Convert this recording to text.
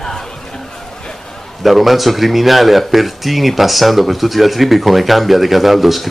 Da romanzo criminale a Pertini, passando per tutti gli altri libri, come cambia De Cataldo.